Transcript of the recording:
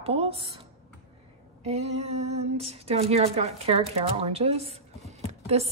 Apples. And down here I've got Caracara oranges. This